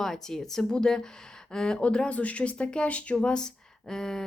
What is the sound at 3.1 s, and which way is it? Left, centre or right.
Speech, left.